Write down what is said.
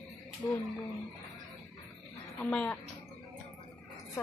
Doon, doon. Mamaya.